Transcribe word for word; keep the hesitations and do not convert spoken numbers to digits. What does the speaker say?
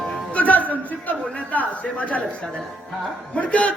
तुझ्या संक्षिप्त बोलण्याचा आशय माझ्या लक्षात आला. हा. म्हणजे.